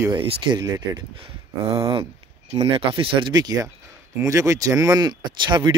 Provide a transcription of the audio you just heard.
है इसके रिलेटेड मैंने काफ़ी सर्च भी किया, तो मुझे कोई जेन्युइन अच्छा वीडियो।